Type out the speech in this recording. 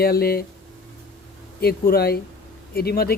দেয়ালে, একুরাই এটির মধ্যে।